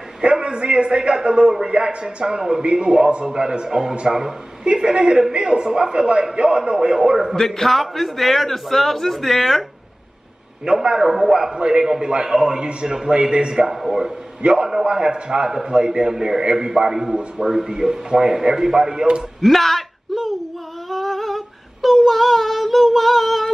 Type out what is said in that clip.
Him and Zias, they got the little reaction channel, and B. Lou also got his own channel. He finna hit a meal, so I feel like y'all know in order for the comp is there, the subs is there. No matter who I play, they gonna be like, oh, you should have played this guy. Or y'all know I have tried to play damn near everybody who was worthy of playing. Everybody else. Not Lou Lua, Lua, Lua.